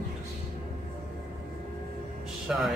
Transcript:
Shine.